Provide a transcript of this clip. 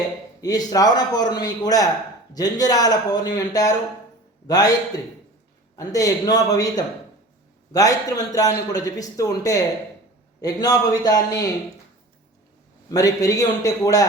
ఈ శ్రావణ పౌర్ణమి కూడా జంజరాల పౌర్ణమి అంటారు. గాయత్రి అంటే యజ్ఞోపవీతం, గాయత్రి మంత్రాన్ని కూడా జపిస్తూ ఉంటే యజ్ఞోపవీతాన్ని మరి పెరిగి ఉంటే కూడా.